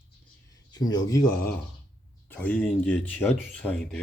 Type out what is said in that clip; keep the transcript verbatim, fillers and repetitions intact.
지금 여기가 저희 이제 지하 주차장인데요.